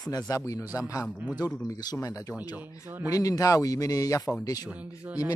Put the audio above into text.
Zabwino zamphamvu, mudze kuti utumiki sumayenda choncho. Iye, nzoona. Muli ndi nthawi imene ya foundation Ine ndizoona. Imene.